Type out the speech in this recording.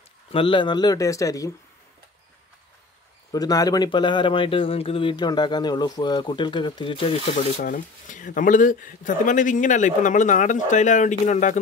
നല്ലൊരു ടേസ്റ്റായിരിക്കും. ഒരു 4 മണി പലഹാരമായിട്ട് നിങ്ങൾക്കിത് വീട്ടിലുണ്ടാക്കാന്നേ ഉള്ളൂ. കുട്ടികൾക്കൊക്കെ തീർച്ചയായിട്ടും ഇഷ്ടപ്പെടും ഈ സാധനം. നമ്മളിത് സത്യം പറഞ്ഞാൽ ഇത് ഇങ്ങനെയല്ല, ഇപ്പം നമ്മൾ നാടൻ സ്റ്റൈലായതുകൊണ്ട് ഇങ്ങനെ ഉണ്ടാക്കുന്ന.